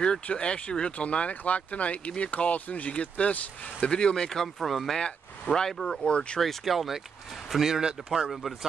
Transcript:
Here to actually, we're here till 9 o'clock tonight. Give me a call as soon as you get this. The video may come from a Matt Reiber or a Trey Skelnick from the internet department, but it's